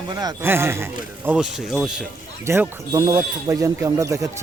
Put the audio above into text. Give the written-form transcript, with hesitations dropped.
হ্যাঁ হ্যাঁ হ্যাঁ, অবশ্যই অবশ্যই। যাই হোক, ধন্যবাদ ভাইজানকে। আমরা দেখাচ্ছি।